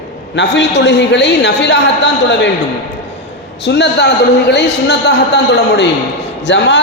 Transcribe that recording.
நஃபில் தொழுகைகளை நஃபிலாகத்தான் தொழ வேண்டும். சுன்னத்தான தொழுகைகளை சுன்னத்தாகத்தான் தொழ முடியும்.